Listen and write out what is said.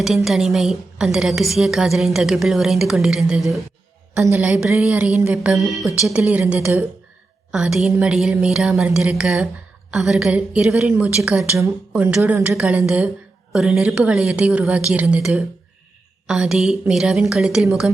தனிமை அந்த ரகசிய காதலின் தகைப்பில் உறைந்து கொண்டிருந்தது. அந்த லைப்ரரி அறையின் வெப்பம் உச்சத்தில் இருந்தது. ஆதியின் மடியில் மீரா அமர்ந்திருக்க அவர்கள் இருவரின் மூச்சுக்காற்றும் ஒன்றோடொன்று கலந்து ஒரு நெருப்பு வளையத்தை உருவாக்கியிருந்தது. ஆதி மீராவின் கழுத்தில் முகம்.